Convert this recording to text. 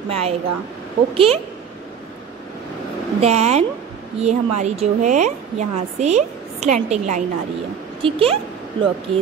में आएगा। Okay, then ये हमारी जो है यहाँ से स्लैंटिंग लाइन आ रही है, ठीक है, लोअर।